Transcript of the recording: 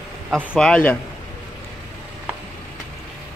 A falha.